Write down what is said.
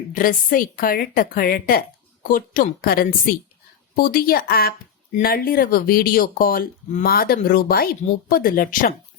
டிரெஸ்ஸை கழட்ட கழட்ட கொட்டும் கரன்சி. புதிய ஆப், நள்ளிரவு வீடியோ கால், மாதம் ரூபாய் 30 லட்சம்.